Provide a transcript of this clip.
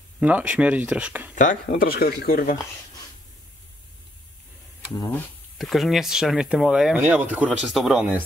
No, śmierdzi troszkę. Tak? No troszkę taki kurwa. No. Tylko że nie strzel mnie tym olejem. No nie, bo ty kurwa czysto obrony.